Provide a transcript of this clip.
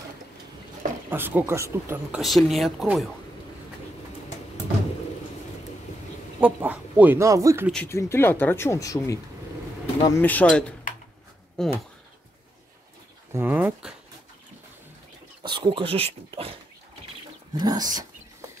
А сколько ж тут? А ну-ка сильнее открою. Опа. Ой, надо выключить вентилятор. А чё он шумит? Нам мешает. О. Так. А сколько же ж тут? Раз.